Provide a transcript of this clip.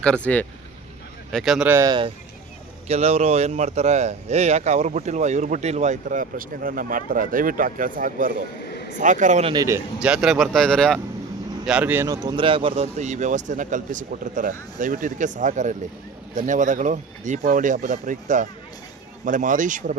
ಸಹಕರಿಸಿ. ಯಾಕೆಂದರೆ ಕೆಲವರು ಏನು ಮಾಡ್ತಾರೆ, ಏ ಯಾಕೆ ಅವ್ರು ಬಿಟ್ಟಿಲ್ವಾ, ಇವ್ರು ಬಿಟ್ಟಿಲ್ವಾ, ಈ ಥರ ಪ್ರಶ್ನೆಗಳನ್ನು ಮಾಡ್ತಾರೆ. ದಯವಿಟ್ಟು ಆ ಕೆಲಸ ಆಗಬಾರ್ದು, ಸಹಕಾರವನ್ನು ನೀಡಿ. ಜಾತ್ರೆಗೆ ಬರ್ತಾ ಇದ್ದಾರೆ, ಯಾರಿಗೂ ಏನೂ ತೊಂದರೆ ಆಗಬಾರ್ದು ಅಂತ ಈ ವ್ಯವಸ್ಥೆಯನ್ನು ಕಲ್ಪಿಸಿ ಕೊಟ್ಟಿರ್ತಾರೆ. ದಯವಿಟ್ಟು ಇದಕ್ಕೆ ಸಹಕಾರ ಇರಲಿ. ಧನ್ಯವಾದಗಳು. ದೀಪಾವಳಿ ಹಬ್ಬದ ಪ್ರಯುಕ್ತ ಮಲೆ ಮಹದೇಶ್ವರ.